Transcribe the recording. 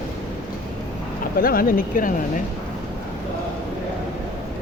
அப்போ தான் வந்து நிற்கிறேன் நான்.